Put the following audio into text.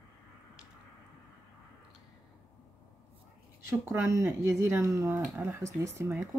شكرا جزيلا على حسن استماعكم.